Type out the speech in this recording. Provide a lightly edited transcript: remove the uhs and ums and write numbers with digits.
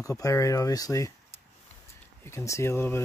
Chalcopyrite, obviously. You can see a little bit.